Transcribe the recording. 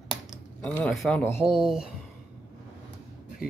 And then I found a whole